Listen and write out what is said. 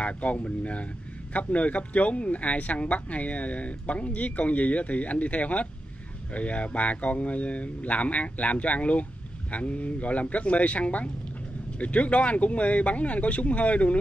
Bà con mình khắp nơi khắp chốn, ai săn bắt hay bắn giết con gì đó thì anh đi theo hết. Rồi bà con làm cho ăn luôn. Anh gọi là rất mê săn bắn. Rồi trước đó anh cũng mê bắn, anh có súng hơi đồ nữa.